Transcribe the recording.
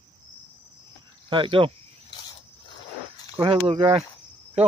All right, go. Go ahead, little guy. Go.